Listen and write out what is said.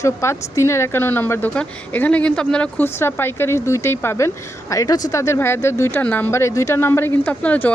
105 3-এর 51 number দোকান। এখানে কিন্তু আপনারা খুচরা পাইকারি দুইটাই পাবেন। আর এটা হচ্ছে তাদের ভাইয়াদের দুইটা নাম্বার। এই দুইটা নাম্বারে কিন্তু আপনারা।